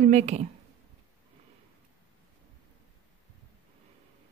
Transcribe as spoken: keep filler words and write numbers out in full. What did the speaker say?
المكان.